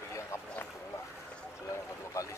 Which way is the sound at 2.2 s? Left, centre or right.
Left.